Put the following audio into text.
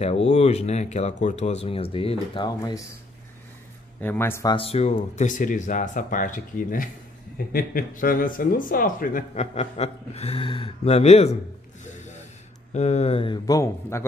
Até hoje, né? Que ela cortou as unhas dele e tal, mas é mais fácil terceirizar essa parte aqui, né? Pra você não sofre, né? Não é mesmo? Verdade. Bom, agora.